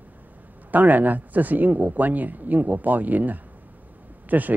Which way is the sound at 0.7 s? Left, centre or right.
Right.